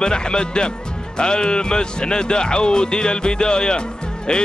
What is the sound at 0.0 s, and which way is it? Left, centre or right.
Speech, left.